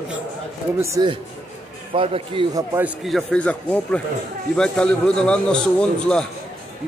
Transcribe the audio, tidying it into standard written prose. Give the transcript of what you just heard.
Comecei. Farda aqui, o rapaz que já fez a compra e vai estar levando lá no nosso ônibus lá. E